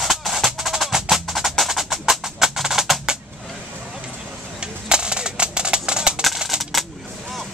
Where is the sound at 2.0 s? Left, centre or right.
Centre.